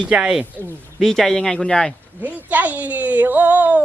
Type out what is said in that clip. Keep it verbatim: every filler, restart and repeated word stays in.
ดีใจ ดีใจยังไงคุณยาย ดีใจโอ้